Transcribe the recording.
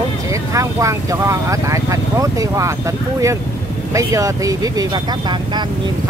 Sẽ tham quan chợ Hoa ở tại thành phố Tuy Hòa, tỉnh Phú Yên. Bây giờ thì quý vị và các bạn đang nhìn.